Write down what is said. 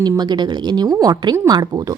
ನಿಮ್ಮ ಗಿಡಗಳಿಗೆ ನೀವು ವಾಟ್ರಿಂಗ್ ಮಾಡ್ಬೋದು.